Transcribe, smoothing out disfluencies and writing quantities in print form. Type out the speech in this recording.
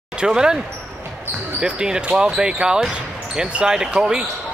Tuominen, 15-12 Bay College. Inside to Kobe.